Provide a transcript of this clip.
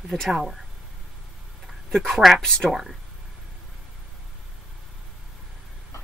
The tower. The crap storm.